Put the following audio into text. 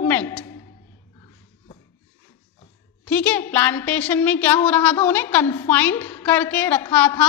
ठीक है, प्लांटेशन में क्या हो रहा था, उन्हें कन्फाइंड करके रखा था।